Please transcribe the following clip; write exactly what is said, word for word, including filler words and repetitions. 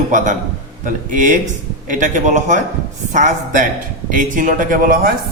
উপাদান। তাহলে এক্স, এটাকে বলা হয় সাচ that, এই চিহ্নটাকে বলা হয়।